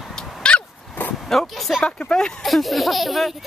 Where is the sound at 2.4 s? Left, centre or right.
Centre.